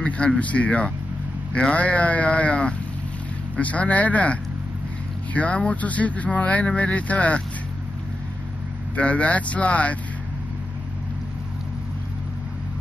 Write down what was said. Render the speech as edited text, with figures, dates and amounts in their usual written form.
Kan du si, ja. Ja. Men sånn er det. Kjører motorsykkel, så må man regne med litt av hvert. That's life.